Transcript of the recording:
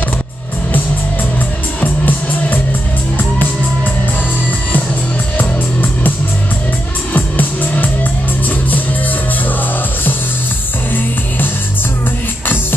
(no speech)